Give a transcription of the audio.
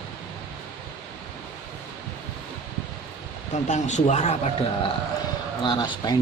Tentang suara pada laras.